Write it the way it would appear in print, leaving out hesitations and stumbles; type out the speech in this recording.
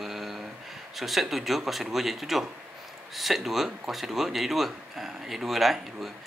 So surd 7 kuasa 2 jadi 7. Surd 2 kuasa 2 jadi 2. Jadi 2 lah, jadi 2.